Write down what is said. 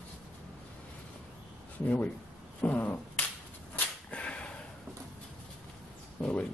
So here we